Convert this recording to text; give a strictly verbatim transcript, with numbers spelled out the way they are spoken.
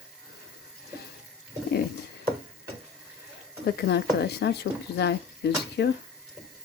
Evet. Bakın arkadaşlar, çok güzel gözüküyor.